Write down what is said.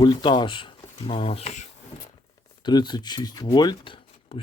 Вольтаж наш 36 вольт.